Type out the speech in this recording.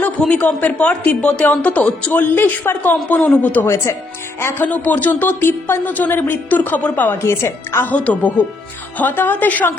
ভূমিকম্পের পর তিব্বতে অন্তত 40 বার কম্পন অনুভূত হয়েছে। এখনো পর্যন্ত 53 জনের মৃত্যুর খবর পাওয়া গিয়েছে, আহত বহু। হতাহতের সংখ্যা।